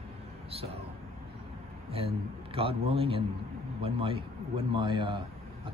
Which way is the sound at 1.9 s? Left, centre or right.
Centre.